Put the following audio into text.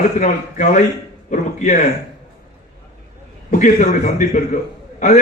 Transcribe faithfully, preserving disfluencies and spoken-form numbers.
அடுத்த நாள் காலை ஒரு முக்கிய முக்கியஸ்தருடைய சந்திப்பு இருக்கும். அதே.